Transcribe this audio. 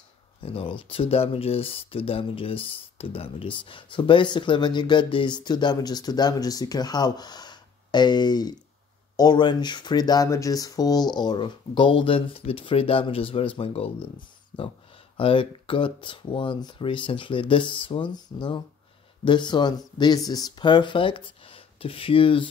In all, 2 damages, 2 damages, 2 damages. So basically, when you get these 2 damages, 2 damages, you can have a orange 3 damages full or golden with 3 damages. Where is my golden? No, I got one recently. This one? No. This one. This is perfect to fuse.